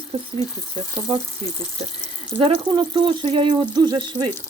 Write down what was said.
Світиться, кабак світиться. За рахунок того, що я його дуже швидко.